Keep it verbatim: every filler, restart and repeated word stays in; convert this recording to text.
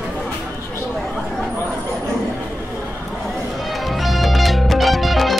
(no speech)